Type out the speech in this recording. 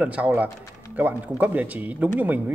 Lần sau là các bạn cung cấp địa chỉ đúng cho mình.